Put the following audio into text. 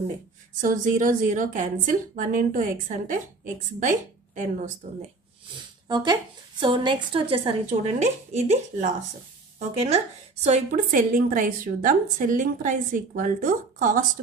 So 0 0 cancel, 1 into X అంటే X by 10 వస్తుంది. Okay, so next వచ్చేసరికి చూడండి, ఇది లాస్. ఓకేనా? సో ఇప్పుడు సెల్లింగ్ ప్రైస్ చూద్దాం. Selling price equal to cost.